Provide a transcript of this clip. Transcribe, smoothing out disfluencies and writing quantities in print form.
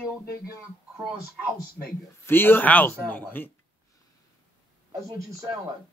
Nigga cross house nigga. Field house nigga. Like. That's what you sound like.